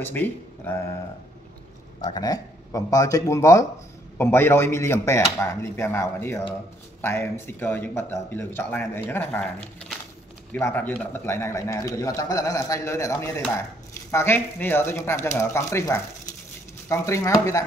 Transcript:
USB បាទខាងនេះ 7.4 V 800 មីលីអាំពែបាទមីលីអាំពែមកអានេះតែ sticker យើងបិទពីលើកញ្ចក់ឡានអីចឹងណាបាទនេះវាបានប្រាប់យើងទៅបិទកន្លែងណាកន្លែងណាឬក៏យើងអត់ចង់បិទអាហ្នឹងអាស្រ័យលើអ្នកនរគ្នាទេបាទបាទ OK នេះដូចខ្ញុំប្រាប់អញ្ចឹងកង់ទ្រីសបាទកង់ទ្រីសមកវាដាក់។